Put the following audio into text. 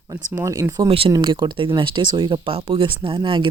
ಒಂದು small information ನಿಮಗೆ ಕೊಡ್ತಾ ಇದ್ದೀನಿ ಅಷ್ಟೇ. ಸೊ ಈಗ ಪಾಪುಗೆ ಸ್ನಾನ ಆಗಿದೆ.